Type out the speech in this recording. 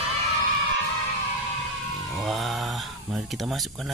Wah, mari kita masukkan.